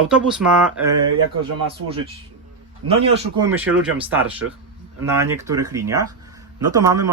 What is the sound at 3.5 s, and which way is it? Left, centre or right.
Speech, centre.